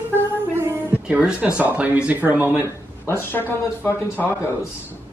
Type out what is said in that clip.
Okay, we're just going to stop playing music for a moment. Let's check on those fucking tacos.